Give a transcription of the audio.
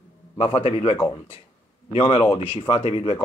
Ma fatevi due conti. Neomelodici, fatevi due conti.